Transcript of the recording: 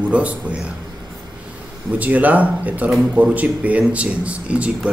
Tour square. ବୁଝିହେଲା? ଏଥର ମୁଁ କରୁଛି pain change is equal.